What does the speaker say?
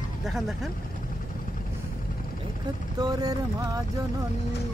দেখান দেখান। একাত্তরের মা জননী।